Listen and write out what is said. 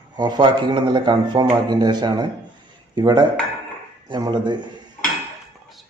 ഓഫാക്കിക്കണമെന്നുള്ള confirm ആക്കിയതിന് ശേഷമാണ് ഇവിടെ നമ്മളിത്.